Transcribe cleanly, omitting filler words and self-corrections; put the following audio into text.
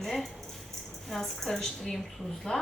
Biraz karıştırayım tuzla.